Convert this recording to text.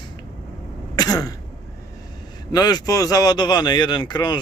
No już załadowane, jeden krążek.